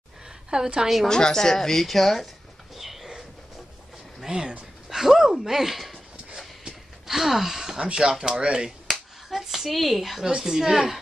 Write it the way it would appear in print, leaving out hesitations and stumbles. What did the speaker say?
Have a tiny one. Tricep V cut. Man. Oh, man. I'm shocked already. Let's see. What else can you do?